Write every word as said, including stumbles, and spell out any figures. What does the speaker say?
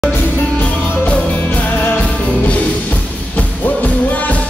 What do I